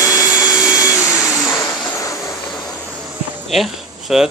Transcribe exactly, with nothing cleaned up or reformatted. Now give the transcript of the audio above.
Ja, så er.